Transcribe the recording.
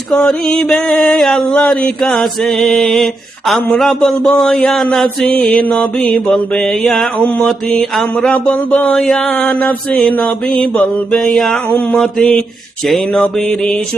করিবে আল্লাহর কাছে। আমরা বলবো ইয়া নাফসি, নবী বলবে ইয়া উম্মতি। আমরা বলবো ইয়া নাফসি, নবী বলবে ইয়া উম্মতি। সেই নবীরই।